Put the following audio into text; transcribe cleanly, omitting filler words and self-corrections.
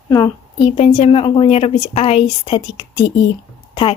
No i będziemy ogólnie robić Aesthetic DE. Tak.